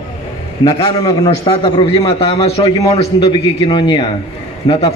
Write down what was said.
Να κάνουμε γνωστά τα προβλήματά μας όχι μόνο στην τοπική κοινωνία. Να τα